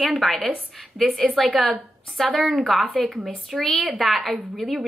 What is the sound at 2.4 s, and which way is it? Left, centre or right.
A woman's voice, centre.